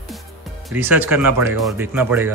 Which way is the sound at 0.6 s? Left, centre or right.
Centre.